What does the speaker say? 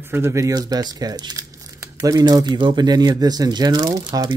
For the video's best catch. Let me know if you've opened any of this in general, hobby.